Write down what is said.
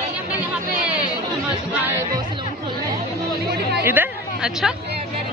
यहाँ पे वो सैलून खोलना है। इधर? अच्छा।